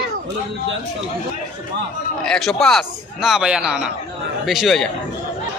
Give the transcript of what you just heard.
105? না ভাইয়া, না না, বেশি হয়ে যায়।